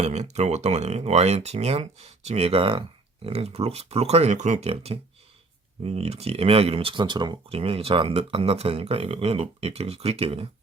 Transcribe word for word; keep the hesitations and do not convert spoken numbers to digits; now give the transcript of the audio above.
거냐면, 결국 어떤 거냐면 y는 t면 지금 얘가 얘는 볼록 볼록하게 그냥 그려놓을게요. 이렇게 이렇게 애매하게 그리면, 직선처럼 그리면 이게 잘 안 안 나타나니까 이거 그냥 이렇게 그릴게요, 그냥.